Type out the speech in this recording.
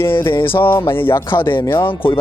대해서 만약 약화되면 골반